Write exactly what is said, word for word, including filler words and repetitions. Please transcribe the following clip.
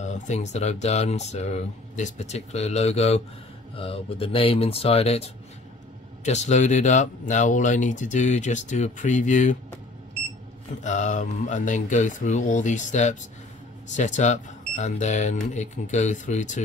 Uh, things that I've done. So this particular logo uh, with the name inside it, just loaded up. Now all I need to do is just do a preview, um, and then go through all these steps, set up, and then it can go through to.